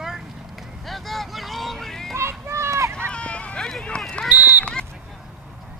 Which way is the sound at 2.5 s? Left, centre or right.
Right.